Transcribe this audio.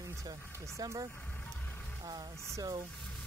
To December. So.